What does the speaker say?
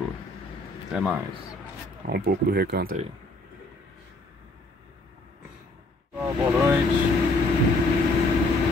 Até mais. Olha um pouco do recanto aí. Boa noite.